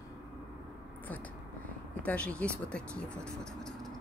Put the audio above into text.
Вот. И даже есть вот такие вот.